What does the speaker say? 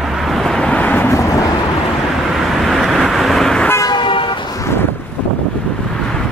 (no speech)